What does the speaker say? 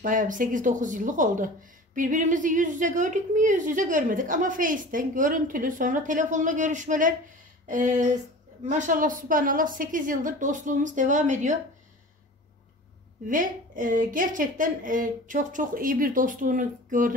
Bayağı bir 8-9 yıllık oldu. Birbirimizi yüz yüze gördük mü? Yüz yüze görmedik. Ama Face'ten görüntülü, sonra telefonla görüşmeler. Maşallah subhanallah 8 yıldır dostluğumuz devam ediyor. Ve gerçekten çok çok iyi bir dostluğunu gördüm.